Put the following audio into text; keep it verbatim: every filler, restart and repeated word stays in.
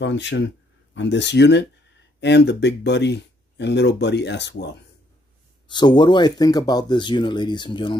Function on this unit and the Big Buddy and Little Buddy as well. So what do I think about this unit, ladies and gentlemen?